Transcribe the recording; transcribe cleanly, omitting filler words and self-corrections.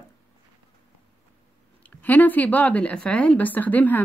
هنا في بعض الأفعال بستخدمها.